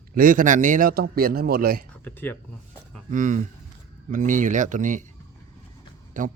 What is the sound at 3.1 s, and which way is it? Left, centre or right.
Speech, right.